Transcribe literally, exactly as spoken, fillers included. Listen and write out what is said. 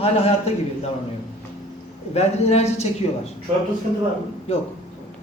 Hala hayatta gibi davranıyor. Verdiğin enerji çekiyorlar. Çorapta sıkıntı var mı? Yok.